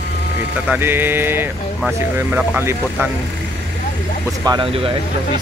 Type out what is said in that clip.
Kita tadi masih mendapatkan liputan bus Padang juga ya.